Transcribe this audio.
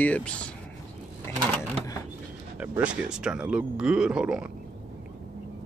Ribs and that brisket's starting to look good. Hold on.